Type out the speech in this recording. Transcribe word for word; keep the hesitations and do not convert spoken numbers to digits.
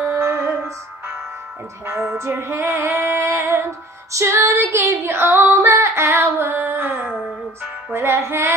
And held your hand. Shoulda gave you all my hours when I had.